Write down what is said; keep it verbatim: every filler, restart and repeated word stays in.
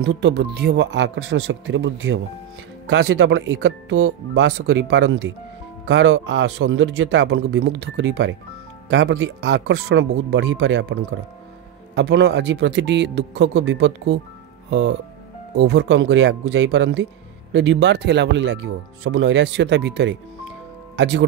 ବନ୍ଧୁତ୍ୱ ବୃଦ୍ଧି ହେବ, ଆକର୍ଷଣ ଶକ୍ତିରେ ବୃଦ୍ଧି ହେବ। କାହା ସହିତ ଆପଣ ଏକତ୍ୱ ବାସ କରିପାରନ୍ତି। କାହାର ସୌନ୍ଦର୍ଯ୍ୟତା ଆପଣଙ୍କୁ ବିମୁଗ୍ଧ କରିପାରେ। କାହା ପ୍ରତି ଆକର୍ଷଣ ବହୁତ ବଢ଼ିପାରେ ଆପଣଙ୍କର। ଆପଣ ଆଜି ପ୍ରତିଟି ଦୁଃଖକୁ, ବିପଦକୁ ଓଭରକମ୍ କରି ଆଗକୁ ଯାଇପାରନ୍ତି। ଗୋଟେ ରିବାର୍ଥ ହେଲା ଭଳି ଲାଗିବ ସବୁ ନୈରାଶ୍ୟତା ଭିତରେ ଆଜି।